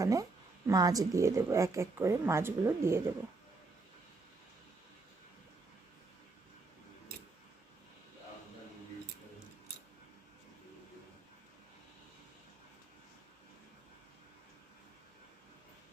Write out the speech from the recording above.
এখানে মাছ দিয়ে দেবো, এক এক করে মাছগুলো দিয়ে দেবো।